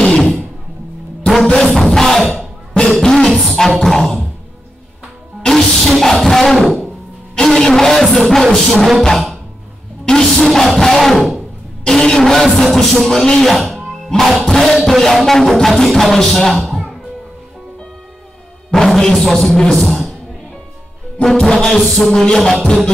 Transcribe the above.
To testify the deeds of God. Ishi mwaka huu ili uweze kuwa ushuhuda. Ishi mwaka huu ili uweze kusimulia matendo ya Mungu katika maisha yako. Bwana Yesu asifiwe sana. Mtu anayesimulia matendo.